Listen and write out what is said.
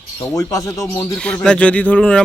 তো ওই পাশে তো মন্দির করে না, যদি ধরুন ওরা।